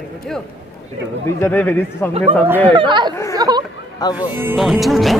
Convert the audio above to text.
थियो। दुईजनै फेरि सँगै सँगै अब।